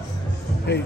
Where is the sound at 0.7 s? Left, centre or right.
Left.